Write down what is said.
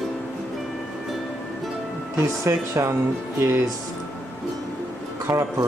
This section is colorful.